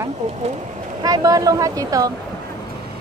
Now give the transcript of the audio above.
Bán cua cuốn hai bên luôn hả chị Tường?